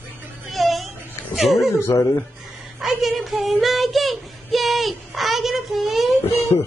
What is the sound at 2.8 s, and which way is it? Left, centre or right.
Speech, centre.